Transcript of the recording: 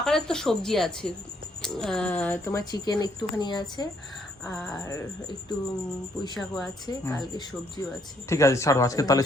সকালে তো সবজি আছে, তোমার চিকেন একটুখানি আছে, আর একটু পুঁই শাকও আছে, কালকে সবজিও আছে। ঠিক আছে ছাড়ো আজকে তাহলে।